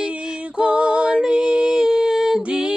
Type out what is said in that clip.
Ndikholwi.